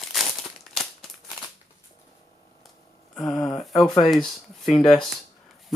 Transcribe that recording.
Elphase, Fiendess,